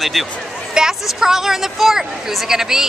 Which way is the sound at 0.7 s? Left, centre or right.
Centre.